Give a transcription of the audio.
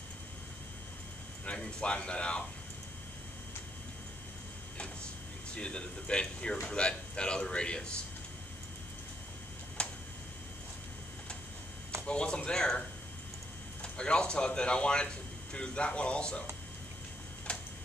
And I can flatten that out. And you can see that the bend here for that other radius. But once I'm there, I can also tell it that I want it to do that one also.